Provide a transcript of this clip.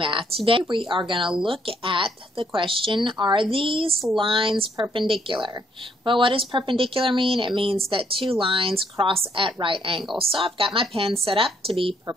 Math. Today we are going to look at the question, are these lines perpendicular? Well, what does perpendicular mean? It means that two lines cross at right angles. So I've got my pen set up to be